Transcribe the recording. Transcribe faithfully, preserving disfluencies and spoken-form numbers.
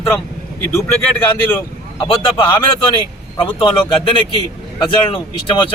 మాత్రం ఈ డూప్లికేట్ గాంధీలు అబద్ధపు హామీలతోని ప్రభుత్వంలో గద్దెనెక్కి ప్రజలను ఇష్టం వచ్చిన.